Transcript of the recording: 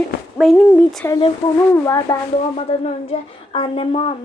Benim bir telefonum var. Ben doğmadan önce anneme almıştım.